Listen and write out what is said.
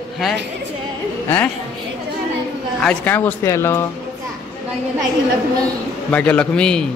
ହେଁ? ହେଁ? ଆଜ୍ କାଁ ବସ୍ତି ଆଇଲ? ଭାଗ୍ୟଲକ୍ଷ୍ମୀ। ଭାଗ୍ୟଲକ୍ଷ୍ମୀ।